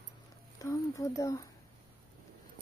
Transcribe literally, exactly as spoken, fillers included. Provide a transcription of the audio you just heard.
Там вода.